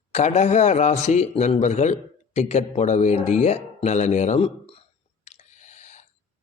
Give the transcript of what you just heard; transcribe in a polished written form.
கடக ராசி நண்பர்கள் டிக்கெட் போட வேண்டிய நல்ல நேரம்.